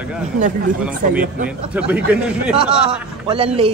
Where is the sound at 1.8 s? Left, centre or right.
Centre.